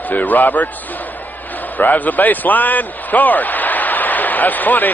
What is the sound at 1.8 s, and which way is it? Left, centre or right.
A man's voice, left.